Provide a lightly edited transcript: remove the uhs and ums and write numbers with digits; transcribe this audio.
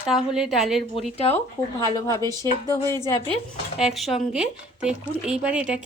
তাহলে ডালের বড়িটাও খুব ভালোভাবে সেদ্ধ হয়ে যাবে একসঙ্গে। দেখুন, এইবারে এটাকে।